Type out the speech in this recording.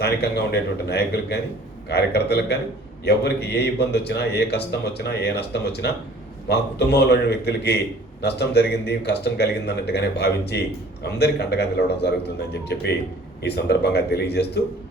స్థానికంగా ఉండేటువంటి నాయకులకు కానీ కార్యకర్తలకు కానీ ఎవరికి ఏ ఇబ్బంది వచ్చినా, ఏ కష్టం వచ్చినా, ఏ నష్టం వచ్చినా మా కుటుంబంలోని వ్యక్తులకి నష్టం జరిగింది, కష్టం కలిగింది అన్నట్టుగానే భావించి అందరికీ అండగా నిలవడం జరుగుతుందని చెప్పి ఈ సందర్భంగా తెలియజేస్తూ.